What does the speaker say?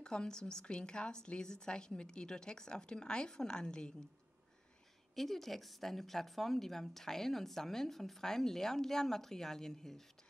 Willkommen zum Screencast Lesezeichen mit Edutex auf dem iPhone anlegen. Edutex ist eine Plattform, die beim Teilen und Sammeln von freien Lehr- und Lernmaterialien hilft.